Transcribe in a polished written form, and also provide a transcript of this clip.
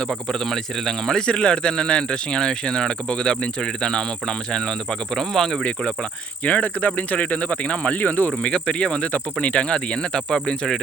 பார்க்க போகிறது மல்லி சீரியல் தாங்க. மல்லி சீரியல் அடுத்து என்னென்ன இன்ட்ரெஸ்டிங்கான விஷயம் நடக்க போகுது அப்படின்னு சொல்லிட்டு தான் நாம இப்போ நம்ம சேனலில் வந்து பார்க்க போகிறோம். வாங்க வீடியோக்குள்ள போகலாம். என்ன நடக்குது அப்படின்னு சொல்லிட்டு வந்து பார்த்தீங்கன்னா, மல்லி வந்து ஒரு மிகப்பெரிய வந்து தப்பு பண்ணிட்டாங்க. அது என்ன தப்பு அப்படின்னு சொல்லிட்டு